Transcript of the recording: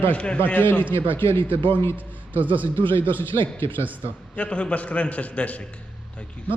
Bakielit, nie bakielit, ebonit, to jest dosyć duże i dosyć lekkie przez to. Ja to chyba skręcę z desek takich. No.